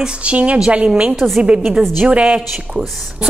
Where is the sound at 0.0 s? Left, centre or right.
Right.